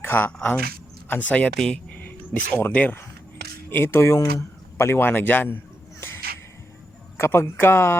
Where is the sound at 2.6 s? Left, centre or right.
Left.